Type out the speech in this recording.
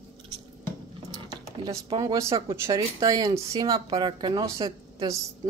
Y les pongo esa cucharita ahí encima para que no se